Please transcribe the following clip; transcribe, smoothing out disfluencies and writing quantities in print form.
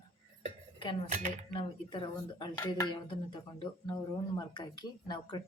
ಕ್ಯಾನ್ವಾಸ್ಲಿ ನಾವು ಈ ಥರ ಒಂದು ಅಳತೆದು ಯಾವುದನ್ನು ತಗೊಂಡು ನಾವು ರೌಂಡ್ ಮಾರ್ಕ್ ಹಾಕಿ ನಾವು ಕಟ್.